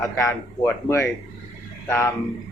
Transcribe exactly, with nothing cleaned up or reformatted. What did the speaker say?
อาการปวดเมื่อย ตาม